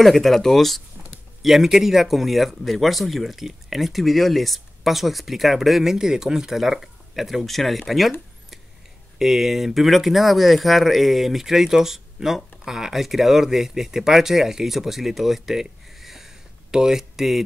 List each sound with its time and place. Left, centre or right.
0.0 s speech: centre
9.2 s speech: centre